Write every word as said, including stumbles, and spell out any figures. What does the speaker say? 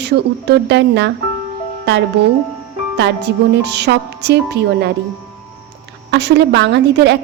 উত্তর দেন না, তার বউ তার জীবনের সবচেয়ে প্রিয় নারী। আসলে বাঙালিদের এক।